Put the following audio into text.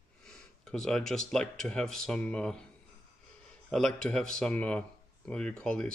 Because I just like to have some, I like to have some, what do you call these?